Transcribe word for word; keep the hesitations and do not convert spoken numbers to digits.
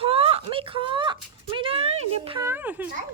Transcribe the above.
เคาะไม่เคาะไม่ได้ เดี๋ยวพัง